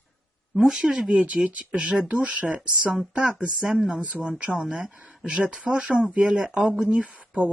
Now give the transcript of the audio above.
Musisz wiedzieć, że dusze są tak ze mną złączone, że tworzą wiele ogniw.